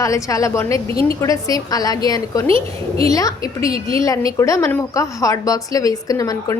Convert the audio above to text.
చాలా చాలా బాగున్నాయి. దీన్ని కూడా సేమ్ అలాగే అనుకొని ఇలా ఇప్పుడు ఇడ్లీలన్నీ కూడా మనం ఒక హాట్ బాక్స్లో వేసుకున్నాం అనుకోండి.